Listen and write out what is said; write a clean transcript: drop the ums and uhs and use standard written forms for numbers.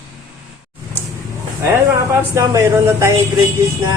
Ayan mga paps na mayroon na tayong ingredients na.